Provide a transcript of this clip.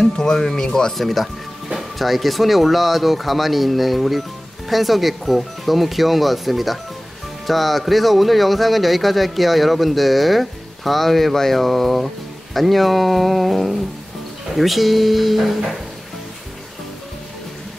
도마뱀인 것 같습니다. 자, 이렇게 손에 올라와도 가만히 있는 우리 팬서 게코 너무 귀여운 것 같습니다. 자, 그래서 오늘 영상은 여기까지 할게요. 여러분들 다음에 봐요. 안녕. 요시.